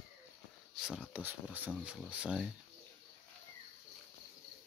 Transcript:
100% selesai.